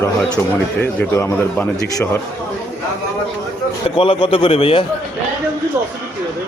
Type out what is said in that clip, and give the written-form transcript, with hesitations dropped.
হয় চৌমুহনীতে, যেহেতু আমাদের বাণিজ্যিক শহর। কলা কত করে ভাইয়া?